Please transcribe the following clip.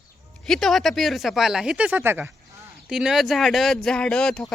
हिथं होता पेरूचा पाला, हिथंच होता का? तिनं झाड झाड.